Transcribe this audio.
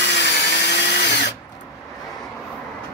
(no speech)